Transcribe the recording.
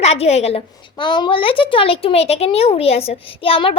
রাজি হয়ে গেল। মামা বলেছে চল একটু মেয়েটাকে নিয়ে উড়িয়ে আসো। দিয়ে আমার।